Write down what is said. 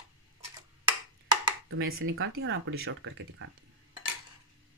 तो मैं इसे निकालती हूँ और आपको डिश आउट करके दिखाती हूँ।